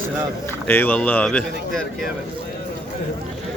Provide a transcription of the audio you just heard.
Eyvallah abi. Erkeğe bak.